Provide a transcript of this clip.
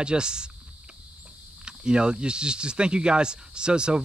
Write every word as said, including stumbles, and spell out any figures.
I just, you know, just, just, just thank you guys so, so